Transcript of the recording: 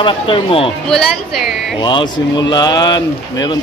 Character mo? Mulan, sir. Wow, si Mulan. Meron.